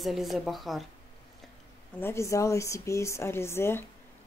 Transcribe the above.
Alize Bahar. Она вязала себе из Alize.